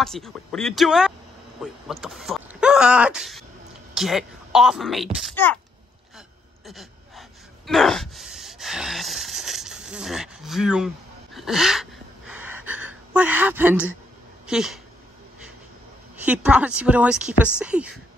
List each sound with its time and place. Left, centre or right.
0.0 s speech: centre
6.1 s gasp: centre
14.5 s speech: centre
16.3 s speech: centre